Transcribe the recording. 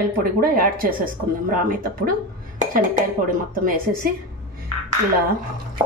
పొడి కూడా యాడ్ చేసేసుకుందాం. రామేటప్పుడు శనక్కాయల పొడి మొత్తం వేసేసి ఇలా.